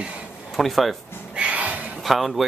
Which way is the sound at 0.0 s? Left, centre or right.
Right.